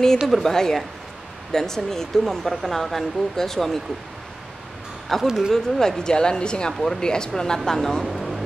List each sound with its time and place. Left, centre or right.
0.3 s speech: centre
5.2 s speech: centre
5.5 s speech: centre
8.0 s a sound: centre